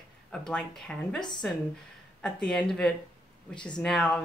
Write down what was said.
a blank canvas, and at the end of it, which is now,